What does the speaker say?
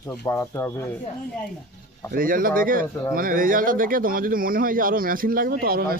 সব বাড়াতে হবে। রেজাল্টটা দেখে, মানে রেজাল্টটা দেখে তোমার যদি মনে হয় যে আরও মেশিন লাগবে, তো আরও।